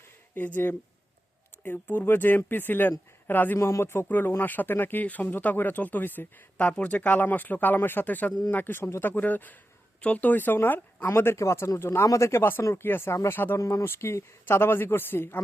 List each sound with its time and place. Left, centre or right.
0.3 s speech: left
3.6 s speech: left
13.6 s speech: left